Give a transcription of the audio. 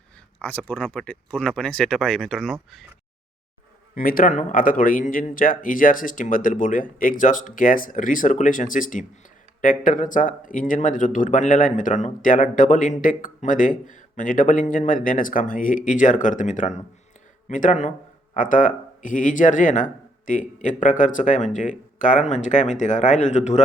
असं पूर्णपणे सेटअप आहे मित्रांनो. मित्रांनो, आता थोडं इंजिनच्या EGR सिस्टीमबद्दल बोलूया. Exhaust gas recirculation system. ट्रॅक्टरचा इंजिनमध्ये जो धूर बनलेला आहे मित्रांनो, त्याला डबल इंटेकमध्ये म्हणजे डबल इंजिनमध्ये देण्याचं काम हे EGR करतं मित्रांनो. मित्रांनो, आता हे EGR जे आहे ना, ते एक प्रकारचं काय म्हणजे कारण म्हणजे काय माहिती आहे का, राहिलेला जो धुरा.